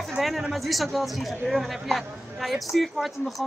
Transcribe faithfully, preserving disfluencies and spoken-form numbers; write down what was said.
Even wennen, maar het wist ook wel wat ging gebeuren. Dan heb je, ja, je hebt vier kwart om er gewoon.